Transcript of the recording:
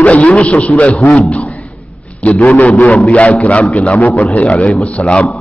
सूरह यूनुस और सूरह हूद, ये दोनों दो अम्बिया किराम के नामों पर है अलैहिस्सलाम।